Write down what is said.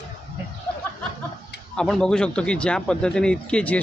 आपण बघू शकतो की ज्या पद्धतीने इतके ज्येष्ठ.